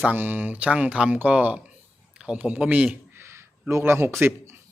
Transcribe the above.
สั่งช่างทำก็ ของผมก็มี ลูกละ60